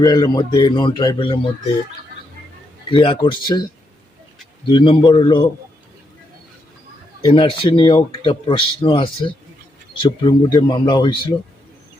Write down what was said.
ট্রাইবেলের মধ্যে, নন ট্রাইবেলের মধ্যে ক্রিয়া করছে। 2 নম্বর হলো এনআরসি নিয়েও একটা প্রশ্ন আছে, সুপ্রিম কোর্টে মামলা হয়েছিল।